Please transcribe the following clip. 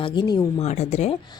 ನೀವು ಮಾಡಿದ್ರೆ.